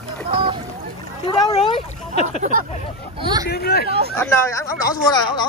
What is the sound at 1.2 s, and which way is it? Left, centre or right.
Speech, centre.